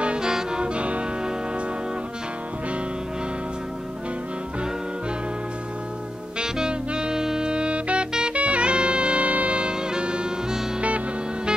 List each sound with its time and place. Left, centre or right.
0.0 s brass instrument: right
0.3 s brass instrument: centre
0.6 s music: right
6.4 s saxophone: right
8.1 s music: centre
8.4 s music: right